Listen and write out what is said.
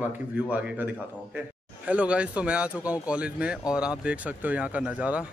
बाकी व्यू आगे का दिखाता हूँ। Okay hello guys, तो मैं आ चुका हूँ कॉलेज में और आप देख सकते हो यहाँ का नज़ारा।